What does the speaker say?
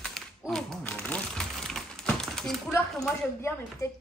Ouh. Attends, on va voir. C'est une couleur que moi j'aime bien, mais peut-être.